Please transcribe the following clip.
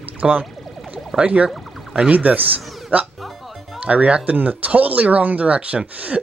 Come on. Right here. I need this. Ah! I reacted in the totally wrong direction.